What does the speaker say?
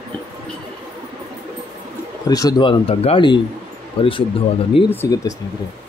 ಪರಿಶುದ್ಧವಾದಂಥ ಗಾಳಿ, ಪರಿಶುದ್ಧವಾದ ನೀರು ಸಿಗುತ್ತೆ ಸ್ನೇಹಿತರೆ.